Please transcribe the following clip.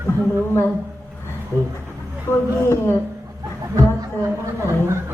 รู้ไหม ว่าพี่ รักเธอแค่ไหน